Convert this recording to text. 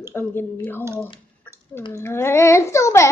I'm gonna be all. It's so bad.